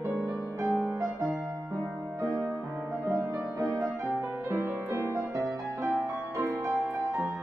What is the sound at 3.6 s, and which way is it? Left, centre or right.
Music, right.